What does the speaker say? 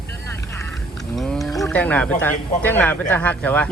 แต่งหน้าเป็นตาแต่งหน้าเป็นตาฮักแต่ว่า